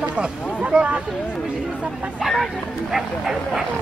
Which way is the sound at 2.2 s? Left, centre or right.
Centre.